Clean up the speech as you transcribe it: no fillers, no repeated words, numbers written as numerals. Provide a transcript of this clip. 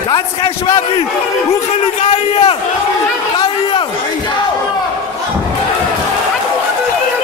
დაწყე შვაგი, მუხლი კაია! კაია!